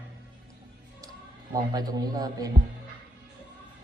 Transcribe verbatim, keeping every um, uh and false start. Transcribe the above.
มองไปตรงนี้ก็เป็น